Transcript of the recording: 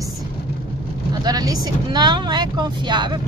A Doralice não é confiável.